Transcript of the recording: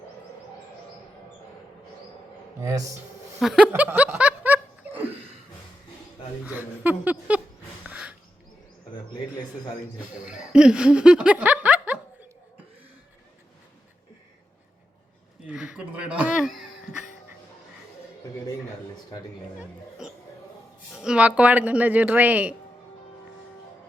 Yes. సాధించాము. అదే ప్లేట్లు వేస్తే సాధించినట్టే మనం. ఇరుక్కున్నాడా? ఇక్కడ ఏం కాదు, స్టార్టింగ్ లేదు. మొక్క వాడుకున్నా చూడ్రే.